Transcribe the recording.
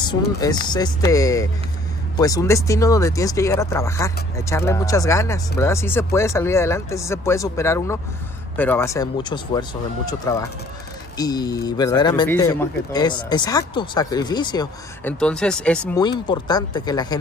Es pues un destino donde tienes que llegar a trabajar, a echarle muchas ganas, ¿verdad? Sí se puede salir adelante, sí se puede superar uno, pero a base de mucho esfuerzo, de mucho trabajo. Y verdaderamente Sacrificio más que todo, es ¿verdad? Exacto, sacrificio. Entonces es muy importante que la gente